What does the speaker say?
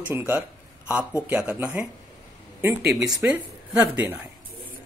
चुनकर आपको क्या करना है, इन टेबल्स पे रख देना है।